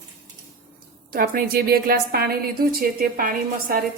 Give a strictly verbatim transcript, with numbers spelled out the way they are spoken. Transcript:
તો આપણે જે બે ગ્લાસ પાણી લીધું છે તે પાણીમાં સારી.